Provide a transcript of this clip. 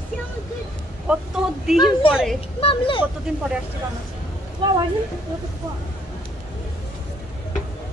কতদিন পরে আসছি বাংলাদেশে। Wow, I didn't.